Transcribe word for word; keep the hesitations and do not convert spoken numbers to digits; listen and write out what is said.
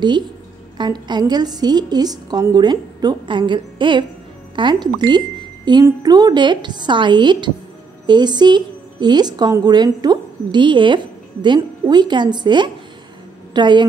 D and angle C is congruent to angle F and the included side A C is congruent to D F, then we can say triangle.